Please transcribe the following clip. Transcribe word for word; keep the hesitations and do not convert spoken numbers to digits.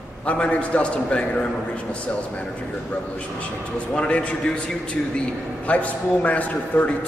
Hi, my name's Dustin Bangerter. I'm a regional sales manager here at Revolution Machine Tools. Wanted to introduce you to the Pipe Spoolmaster thirty-two.